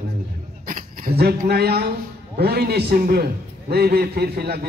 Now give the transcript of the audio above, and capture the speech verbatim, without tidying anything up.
जोबनायाव बयनिसिमबो नैबे फिरफिला।